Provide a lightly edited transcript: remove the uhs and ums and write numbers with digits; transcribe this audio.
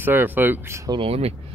There, folks. Hold on, let me.